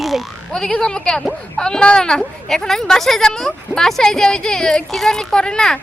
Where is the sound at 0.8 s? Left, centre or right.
Centre.